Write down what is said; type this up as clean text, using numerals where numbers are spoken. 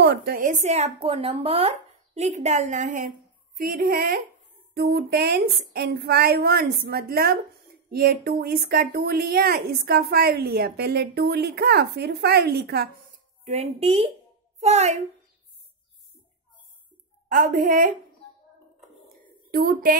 तो ऐसे आपको नंबर लिख डालना है। फिर है 2 tens and 5 ones, मतलब ये 2, इसका 2 लिया, इसका 5 लिया, पहले 2 लिखा फिर 5 लिखा, 25। अब है 2 10।